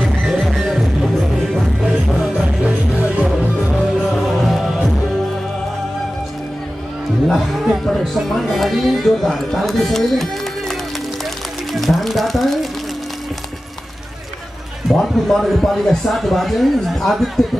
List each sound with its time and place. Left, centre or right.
0.2 s music: centre
2.6 s music: centre
4.1 s music: centre
7.2 s music: centre
11.7 s a sound: centre
14.9 s a man's voice: centre